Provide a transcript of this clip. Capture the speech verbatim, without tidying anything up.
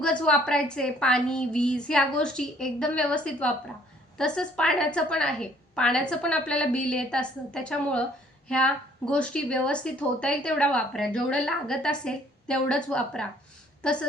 उगाच वापरायचे पाणी, वीज ह्या गोष्टी एकदम व्यवस्थित वापरा. तसंच पाण्याचं पण आहे, पाण्याचं पण आपल्याला बिल येत असतं, त्याच्यामुळं ह्या गोष्टी व्यवस्थित होता येईल तेवढा वापरा, जेवढं लागत असेल तेवढंच वापरा. तसंच.